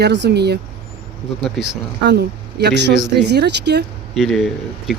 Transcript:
Я розумію. Тут написано. А ну, якщо звезды. Три зірочки, Или три.